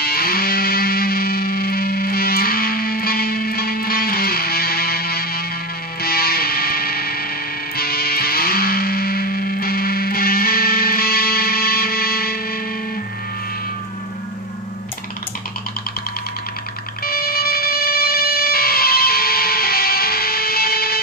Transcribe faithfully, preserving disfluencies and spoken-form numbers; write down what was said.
(no speech)